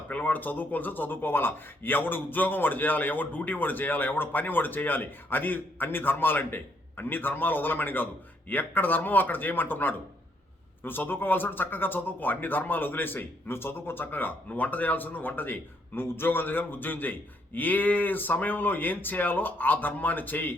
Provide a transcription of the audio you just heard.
పిల్లవాడు చదువుకోవాల్సి చదువుకోవాలా, ఎవడు ఉద్యోగం వాడు చేయాలి, ఎవడు డ్యూటీ వాడు చేయాలి, ఎవడు పని వాడు చేయాలి. అది అన్ని ధర్మాలంటే. అన్ని ధర్మాలు వదలమని కాదు, ఎక్కడ ధర్మం అక్కడ చేయమంటున్నాడు. నువ్వు చదువుకోవాల్సిన చక్కగా చదువుకో, అన్ని ధర్మాలు వదిలేసేయి. నువ్వు చదువుకో చక్కగా. నువ్వు వంట చేయాల్సింది వంట చేయి, నువ్వు ఉద్యోగం చేయాలి ఉద్యోగం చేయి. ఏ సమయంలో ఏం చేయాలో ఆ ధర్మాన్ని చేయి.